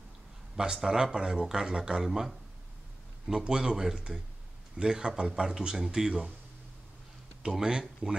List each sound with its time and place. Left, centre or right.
0.7 s speech: centre
7.5 s speech: centre